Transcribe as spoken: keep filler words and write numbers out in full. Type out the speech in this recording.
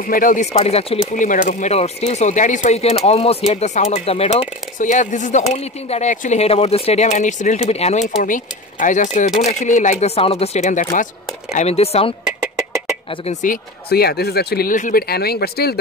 Metal. This part is actually fully made out of metal or steel, so that is why you can almost hear the sound of the metal. So yeah, this is the only thing that I actually hate about the stadium, and it's a little bit annoying for me. I just uh, don't actually like the sound of the stadium that much. I mean this sound, as you can see. So yeah, this is actually a little bit annoying, but still.